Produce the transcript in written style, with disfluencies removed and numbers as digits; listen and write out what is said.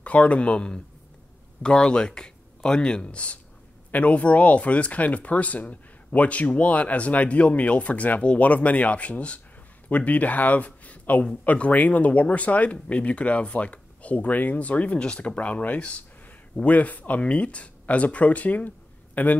Cardamom, garlic, onions. And overall, for this kind of person, what you want as an ideal meal, for example, one of many options, would be to have a grain on the warmer side. Maybe you could have like whole grains or even just like a brown rice with a meat as a protein, and then